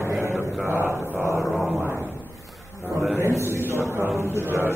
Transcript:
Hand of God the Father Almighty. From thence he shall come to judge.